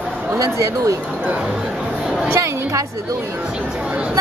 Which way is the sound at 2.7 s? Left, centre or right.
Right.